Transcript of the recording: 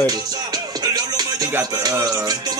He got the.